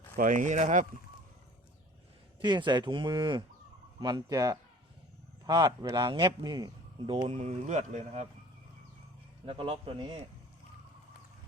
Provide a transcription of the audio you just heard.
ปล่อยอย่างนี้นะครับ ที่ใส่ถุงมือ มันจะ พลาดเวลาแงบนี่โดนมือเลือดเลยนะครับ แล้วก็ล็อกตัวนี้